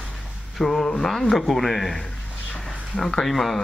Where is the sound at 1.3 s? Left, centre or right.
Centre.